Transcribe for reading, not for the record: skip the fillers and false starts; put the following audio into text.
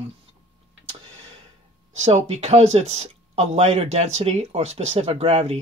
So because it's a lighter density or specific gravity,